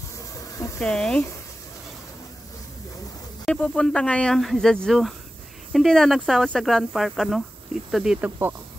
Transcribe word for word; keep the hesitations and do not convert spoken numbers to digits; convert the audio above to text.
Okay. Pupunta ngayon sa zoo. Hindi na nagsawa sa Grand Park, ano. Ito dito po.